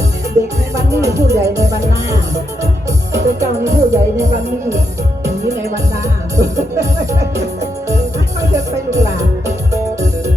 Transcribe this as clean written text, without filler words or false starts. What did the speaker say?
เด็กในวันนี้ผู้ใหญ่ในวันหน้า แต่เจ้านี่ผู้ใหญ่ในวันนี้ ผีในวันหน้า เอาเดินไปลูกหลาน